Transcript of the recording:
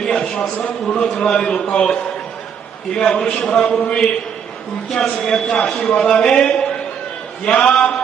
आश्वासनं पूर्ण करणारे लोक आहोत. गेल्या वर्षभरापूर्वी तुमच्या सगळ्यांच्या आशीर्वादाने या.